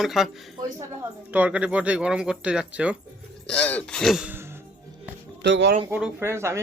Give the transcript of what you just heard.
তরকারি পরে গরম করতে যাচ্ছে ও। তো গরম করুক ফ্রেন্ডস, আমি।